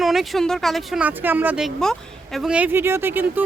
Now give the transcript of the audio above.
অনেক সুন্দর কালেকশন আজকে আমরা দেখব এবং এই ভিডিওতে কিন্তু।